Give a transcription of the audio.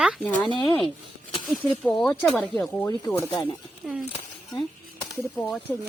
ഞാനേ ഇച്ചിരി പോച്ച പറിക്കുവോ കോഴിക്ക് കൊടുക്കാന്. ഇച്ചിരി പോച്ച.